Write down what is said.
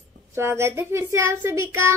स्वागत है फिर से आप सभी का।